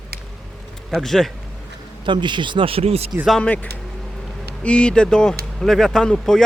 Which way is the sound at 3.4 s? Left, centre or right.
Left.